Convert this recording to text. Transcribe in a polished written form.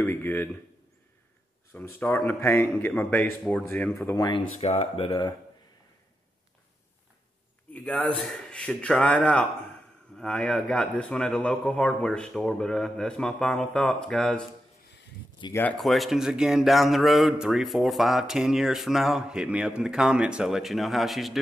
Really good. So I'm starting to paint and get my baseboards in for the wainscot, but you guys should try it out. I got this one at a local hardware store, but that's my final thoughts, guys. If you got questions again down the road, 3, 4, 5, 10 years from now, hit me up in the comments. I'll let you know how she's doing.